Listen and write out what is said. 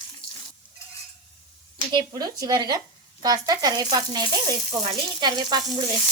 ఇంకా ఇప్పుడు చివరిగా కాస్త కరివేపాకుని అయితే వేసుకోవాలి. ఈ కరివేపాకుని కూడా.